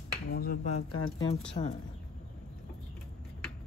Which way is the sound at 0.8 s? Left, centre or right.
Left.